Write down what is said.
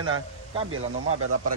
Cámbiala nomás, ¿verdad? Para